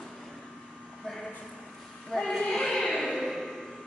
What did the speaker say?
Come here. Come here. Hello.